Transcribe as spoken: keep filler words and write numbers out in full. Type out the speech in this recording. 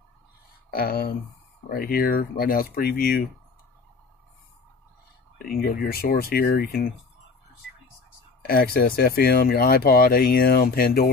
Um, right here, right now it's preview. You can go to your source here. You can access F M, your iPod, A M, Pandora.